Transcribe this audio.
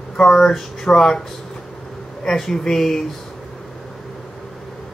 Cars, trucks, SUVs.